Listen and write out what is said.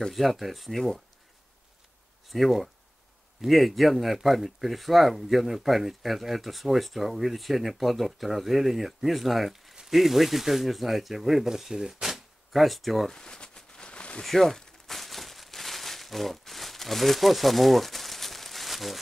Взятая с него. В ней генная память перешла, в генную память это свойство увеличения плодов три раза или нет? Не знаю. И вы теперь не знаете. Выбросили. Костер. Еще. Вот. Абрикос Амур. Вот.